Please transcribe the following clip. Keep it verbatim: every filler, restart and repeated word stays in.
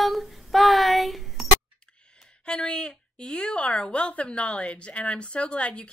Bye! Henry, you are a wealth of knowledge, and I'm so glad you